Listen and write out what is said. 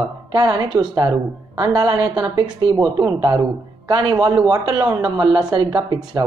క్యారాని చూస్తారు. అండ్ అలానే తన పిక్స్ తీయబోతూ ఉంటారు. కానీ వాళ్ళు వాటర్లో ఉండడం వల్ల సరిగ్గా పిక్స్ రావు.